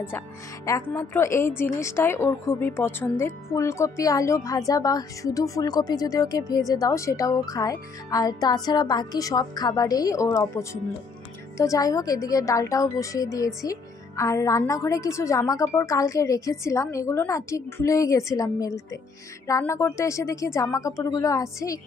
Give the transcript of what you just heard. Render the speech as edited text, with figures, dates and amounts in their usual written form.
একমাত্র এই জিনিসটাই ওর খুবই পছন্দের। ফুলকপি আলু ভাজা বা শুধু ফুলকপি যদি ওকে ভেজে দাও সেটাও ও খায়, আর তাছাড়া বাকি সব খাবারেই ওর অপছন্দ। তো যাই হোক, এদিকে ডালটাও বসিয়ে দিয়েছি। আর রান্নাঘরে কিছু জামা কাপড় কালকে রেখেছিলাম, এগুলো না ঠিক ভুলেই গেছিলাম মেলতে। রান্না করতে এসে দেখি জামা কাপড়গুলো আছে।